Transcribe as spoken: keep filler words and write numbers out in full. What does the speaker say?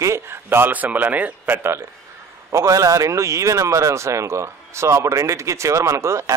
Dollar symbol అనేది పెట్టాలి. ఒకవేళ రెండు ఈవెన్ నెంబర్స్ అనుకో, సో అప్పుడు రెండింటికి చివరి మనకు.